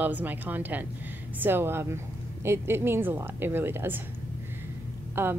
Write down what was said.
Loves my content. So it means a lot. It really does.